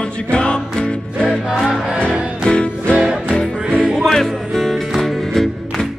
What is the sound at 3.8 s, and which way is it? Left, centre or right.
Music, right.